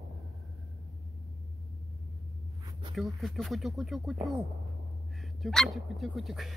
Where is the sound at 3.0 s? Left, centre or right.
Centre.